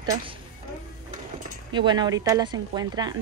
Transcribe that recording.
Y bueno, ahorita las encuentran.